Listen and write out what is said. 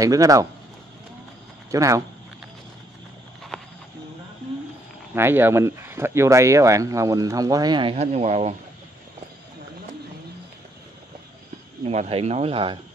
Thiện đứng ở đâu? Chỗ nào? Nãy giờ mình vô đây các bạn mà mình không có thấy ai hết, nhưng mà Thiện nói là.